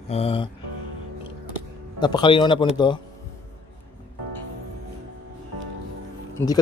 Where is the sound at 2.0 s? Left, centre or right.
Centre.